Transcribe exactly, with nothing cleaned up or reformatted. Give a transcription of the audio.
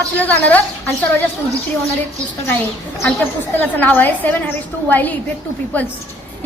वाचलं जाणारं आणि सर्वात जास्त विक्री होणारे एक पुस्तक आहे आणि त्या पुस्तकाचं नाव आहे Seven Habits to Highly Effective Peoples.